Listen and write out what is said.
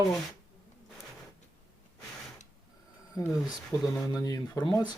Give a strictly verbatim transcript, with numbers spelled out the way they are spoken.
З поданою на ній інформацією.